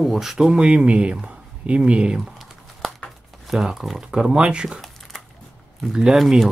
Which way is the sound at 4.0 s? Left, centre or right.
Centre.